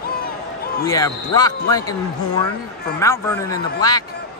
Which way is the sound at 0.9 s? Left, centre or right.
Centre.